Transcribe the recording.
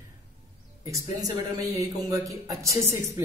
Experience से better मैं यही कहूंगा कि अच्छे से एक्सप्लेन।